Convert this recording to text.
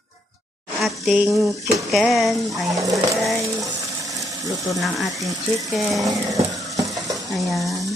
Ating chicken. Ayan guys. Luto ng ating chicken. Ayan.